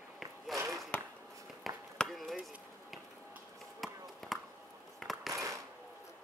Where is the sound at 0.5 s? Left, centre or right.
Centre.